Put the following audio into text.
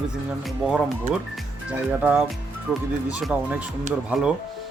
বহরমপুর। জায়গাটা, প্রকৃতির দৃশ্যটা অনেক সুন্দর, ভালো।